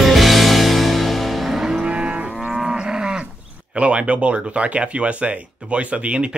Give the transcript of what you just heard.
Hello, I'm Bill Bullard with R-CALF USA, the voice of the independent.